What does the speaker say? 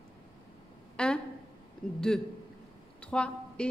1, 2, 3 et.